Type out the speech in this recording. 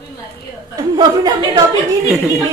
Mummy ने अपनी टोपी नहीं ली।